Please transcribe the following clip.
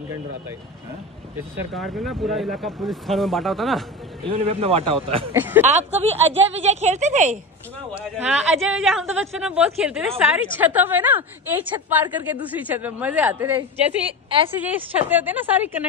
आता है। जैसे सरकार ने ना पूरा इलाका पुलिस थानों में बांटा होता है ना, इन्होंने भी अपना बांटा होता है। आप कभी अजय विजय खेलते थे? हाँ, अजय विजय हम तो बचपन में बहुत खेलते थे। सारी छतों में ना, एक छत पार करके दूसरी छत में मजे आते थे। जैसे ऐसे ये छतें होते हैं ना सारी कनेक्ट।